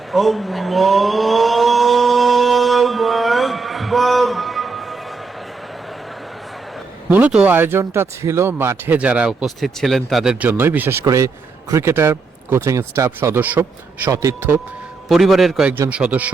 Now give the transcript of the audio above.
মূলত আয়োজনটা ছিল মাঠে যারা উপস্থিত ছিলেন তাদের জন্যই, বিশেষ করে cricketer, coaching staff সদস্য, সতীর্থ, পরিবারের কয়েকজন সদস্য।